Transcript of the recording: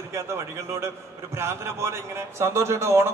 വഴികളിലൂടെ ഒരു ഭ്രാന്തനെ പോലെ ഇങ്ങനെ. സന്തോഷമായിട്ട് ഓണം.